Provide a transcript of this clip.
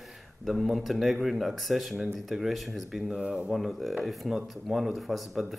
The Montenegrin accession and integration has been one of, if not one of the fastest, but the